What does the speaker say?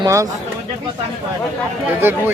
মাছ, এদের।